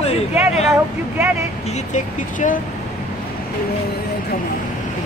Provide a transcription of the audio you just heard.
You get it. I hope you get it. Did you take picture? It won't come out.